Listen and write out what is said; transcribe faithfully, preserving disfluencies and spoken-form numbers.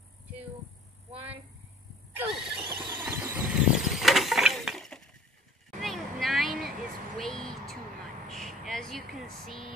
Two, one, go! I think nine is way too much. As you can see,